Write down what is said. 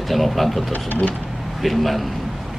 Setya Novanto tersebut, Firman.